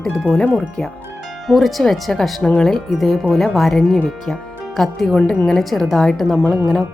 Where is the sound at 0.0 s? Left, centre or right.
Centre.